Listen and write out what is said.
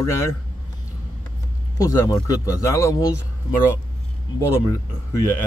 Madár hozzá van kötve az államhoz, mert a baromi hülye.